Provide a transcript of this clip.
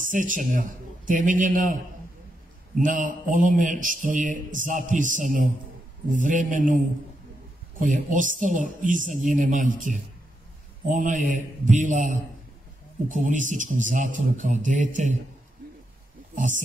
Sećanja temeljena na onome što je zapisano u vremenu koje je ostalo iza njene majke. Ona je bila u komunističkom zatvoru kao dete, a